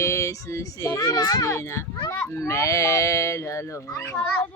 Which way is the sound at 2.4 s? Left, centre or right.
Left.